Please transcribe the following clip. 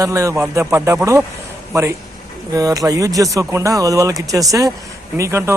పడ్డప్పుడు మరి అట్లా యూజ్ చేసుకోకుండా అది వాళ్ళకి ఇచ్చేస్తే మీకంటూ.